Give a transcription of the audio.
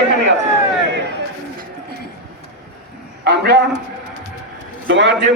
এখানে আছে। আমরা তোমার যে